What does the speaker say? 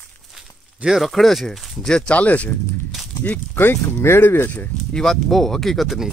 જે રખડે છે, જે ચાલે છે, એ કંઈક મેળવે છે, એ વાત બહુ હકીકતની.